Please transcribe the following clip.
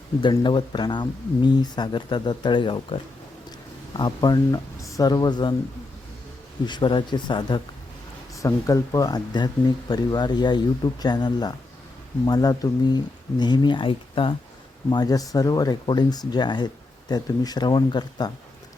दंडवत प्रणाम. मी सागरदादा तळेगावकर. आपण सर्वजण ईश्वराचे साधक, संकल्प आध्यात्मिक परिवार या यूट्यूब चॅनलला मला तुम्ही नेहमी ऐकता, माझ्या सर्व रेकॉर्डिंग्स ज्या आहेत त्या तुम्ही श्रवण करता.